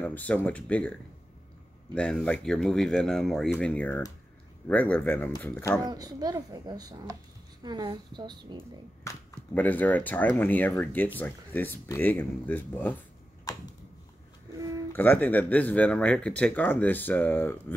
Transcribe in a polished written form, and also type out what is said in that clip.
So much bigger than like your movie Venom or even your regular Venom from the comic book. It's a Build-A-Figure, so it's kind of supposed to be big. But is there a time when he ever gets like this big and this buff? Because I think that this Venom right here could take on this.